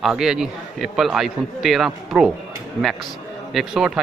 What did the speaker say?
आगे है जी Apple iPhone 13 pro max 128।